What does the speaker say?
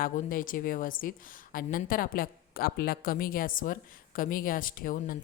लागून द्यायचे व्यवस्थित. आणि नंतर आपल्या कमी गॅसवर, कमी गॅस ठेवून नंतर.